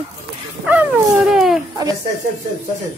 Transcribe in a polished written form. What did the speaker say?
Amore.